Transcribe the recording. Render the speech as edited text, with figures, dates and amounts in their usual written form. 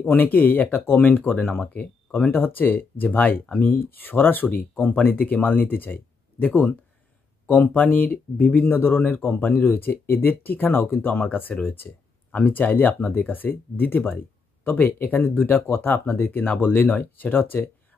অনেকেই একটা কমেন্ট করেন আমাকে, কমেন্টটা হচ্ছে যে ভাই আমি সরাসরি কোম্পানি থেকে মাল নিতে চাই। দেখুন, কোম্পানির বিভিন্ন ধরনের কোম্পানি রয়েছে, এদের ঠিকানাও কিন্তু আমার কাছে রয়েছে, আমি চাইলে আপনাদের কাছে দিতে পারি। তবে এখানে দুটা কথা আপনাদেরকে না বললেই নয়, সেটা হচ্ছে